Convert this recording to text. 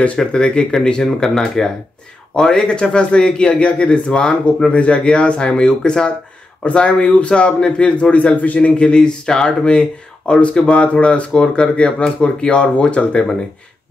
जज करते रहे कि कंडीशन में करना क्या है। और एक अच्छा फैसला ये किया गया कि रिजवान को ओपनर भेजा गया साइम अयूब के साथ, और साइम अयूब साहब ने फिर थोड़ी सेल्फिश इनिंग खेली स्टार्ट में और उसके बाद थोड़ा स्कोर करके अपना स्कोर किया और वो चलते बने।